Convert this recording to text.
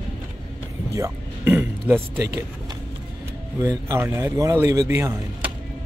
Yeah, let's take it. We are not gonna leave it behind.